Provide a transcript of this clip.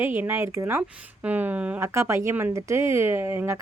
என்ன ஆயிருக்குதுன்னா, அக்கா பையன் வந்துட்டு எங்கள் அக்கா.